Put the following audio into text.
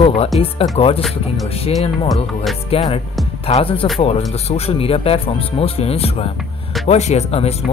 Is a gorgeous-looking Russian model who has garnered thousands of followers on the social media platforms, mostly on Instagram, where she has amassed more